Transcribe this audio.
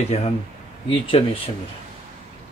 대한 이점이 있습니다.